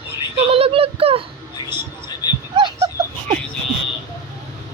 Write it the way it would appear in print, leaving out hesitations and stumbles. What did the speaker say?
Malaglag ka.